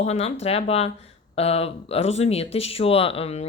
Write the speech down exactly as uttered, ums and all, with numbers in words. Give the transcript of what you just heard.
Нам треба е, розуміти, що ем,